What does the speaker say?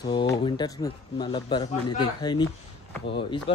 तो विंटर्स में मतलब बर्फ़ मैंने देखा ही नहीं, तो इस बार।